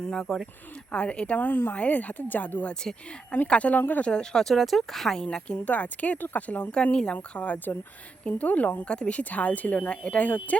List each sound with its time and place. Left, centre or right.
0.0 s speech: centre
0.9 s speech: left
1.4 s speech: left
1.7 s speech: left
4.0 s speech: centre
4.5 s speech: centre
5.2 s speech: centre
5.6 s speech: left
6.8 s speech: left